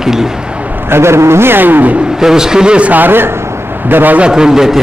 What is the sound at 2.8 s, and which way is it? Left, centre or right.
A man's voice, right.